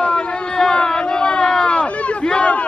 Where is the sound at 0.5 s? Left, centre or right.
Left.